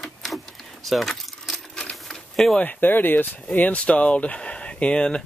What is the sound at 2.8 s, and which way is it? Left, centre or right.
Speech, left.